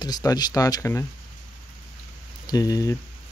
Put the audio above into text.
Eletricidade estática, né? Que